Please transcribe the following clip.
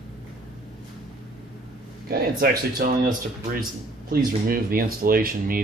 Okay, it's actually telling us to please remove the installation media.